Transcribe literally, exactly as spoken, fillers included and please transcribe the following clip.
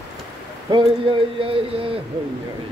Oi, oi, oi, oi, oi.